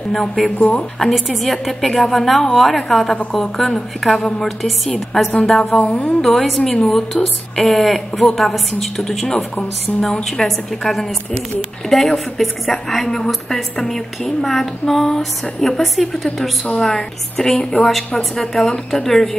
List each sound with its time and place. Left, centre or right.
0.1 s a woman's voice: centre
0.6 s a woman's voice: left
0.9 s a woman's voice: centre; by 6.1 s left
6.2 s a woman's voice: centre